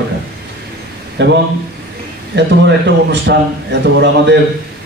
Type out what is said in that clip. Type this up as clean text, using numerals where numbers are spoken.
এবং এত বড় একটা অনুষ্ঠান, এত বড় আমাদের।